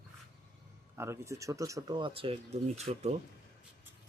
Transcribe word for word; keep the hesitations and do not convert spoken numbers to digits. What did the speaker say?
আরও কিছু ছোট ছোট আছে, একদমই ছোট।